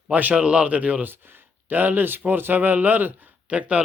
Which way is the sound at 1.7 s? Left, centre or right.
Right.